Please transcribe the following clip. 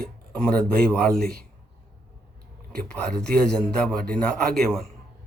અમરતભાઈ વાલી કે ભારતીય જનતા પાર્ટીના આગેવાન.